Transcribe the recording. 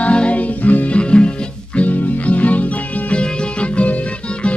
(no speech)